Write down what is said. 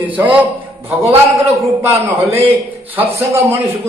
ଜିନିଷ, ଭଗବାନଙ୍କର କୃପା ନହେଲେ ସତ୍ସଙ୍ଗ ମଣିଷକୁ।